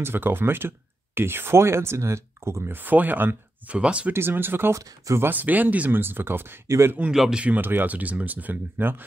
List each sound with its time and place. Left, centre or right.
0.0 s speech: right
2.7 s speech: right
4.1 s speech: right
4.7 s speech: right
5.2 s speech: right
7.1 s speech: centre
7.5 s speech: right